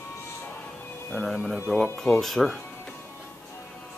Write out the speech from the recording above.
And I'm going to go up closer.